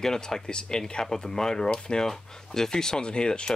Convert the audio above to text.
Going to take this end cap of the motor off now. There's a few signs in here that show